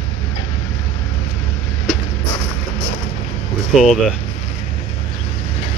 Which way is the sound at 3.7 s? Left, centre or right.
Centre.